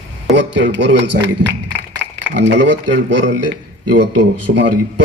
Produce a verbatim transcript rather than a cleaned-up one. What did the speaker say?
ನಲವತ್ತೇಳು ಬೋರ್ವೆಲ್ಸ್ ಆಗಿದೆ. ಆ ನಲವತ್ತೇಳು ಬೋರಲ್ಲಿ ಇವತ್ತು ಸುಮಾರು ಇಪ್ಪತ್ತು.